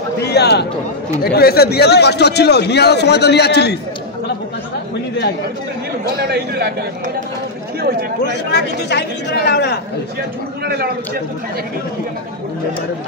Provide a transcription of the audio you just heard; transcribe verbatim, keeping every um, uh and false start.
একটু এসে দিয়ে কষ্ট হচ্ছিল, নিয়ে আসার সময় তো নিয়ে যাচ্ছিলিস। কিছু চাইবি তোরা।